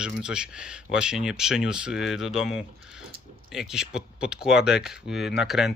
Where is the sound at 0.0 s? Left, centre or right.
Centre.